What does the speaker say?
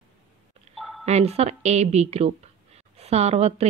Answer AB group. സാർവത്രിക.